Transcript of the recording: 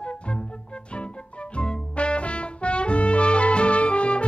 (no speech)